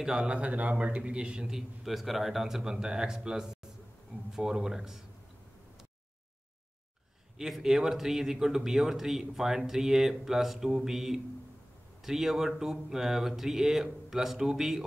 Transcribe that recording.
निकालना था जनाब, मल्टीप्लिकेशन थी, तो इसका राइट आंसर बनता है x plus 4 over x। If a over 3 is equal to b over 3, find 3a plus 2b, 3 over 2, 3a plus 2b।